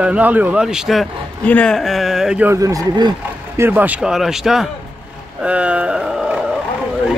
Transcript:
Alıyorlar. İşte yine gördüğünüz gibi bir başka araçta.